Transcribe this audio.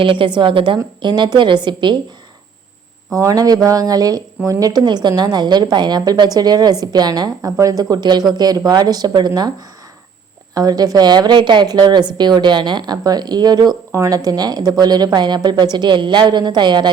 ലേക്ക് സ്വാഗതം. ഇന്നത്തെ റെസിപ്പി ഓണവിഭവങ്ങളിൽ മുന്നിട്ട് നിൽക്കുന്ന നല്ലൊരു പൈനാപ്പിൾ പച്ചടിയുടെ റെസിപ്പിയാണ്. അപ്പോൾ ഇത് കുട്ടികൾക്കൊക്കെ ഒരുപാട് ഇഷ്ടപ്പെടുന്ന അവരുടെ ഫേവറേറ്റ് ആയിട്ടുള്ള ഒരു റെസിപ്പി കൂടിയാണ്. അപ്പോൾ ഈ ഒരു ഓണത്തിന് ഇതുപോലൊരു പൈനാപ്പിൾ പച്ചടി എല്ലാവരും ഒന്ന് തയ്യാറാക്കി.